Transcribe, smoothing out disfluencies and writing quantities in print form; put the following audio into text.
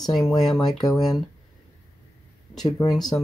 Same way I might go in to bring some